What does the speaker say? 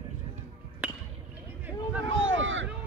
Get over!